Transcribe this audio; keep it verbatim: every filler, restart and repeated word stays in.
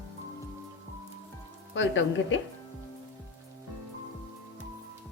पलटवून घेते.